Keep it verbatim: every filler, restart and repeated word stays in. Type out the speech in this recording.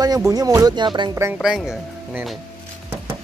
Yang bunyi mulutnya preng preng preng ya. Nih nih.